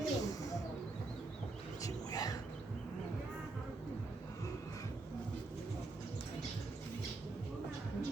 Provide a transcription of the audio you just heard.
Chiuya.